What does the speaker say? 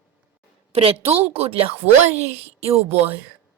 Притулку для хворих і убогих.